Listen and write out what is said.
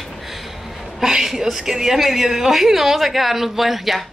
Ay, Dios, qué día me dio de hoy. No vamos a quedarnos. Bueno, ya.